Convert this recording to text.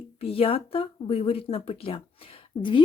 П'ята виворітна петля. Дві.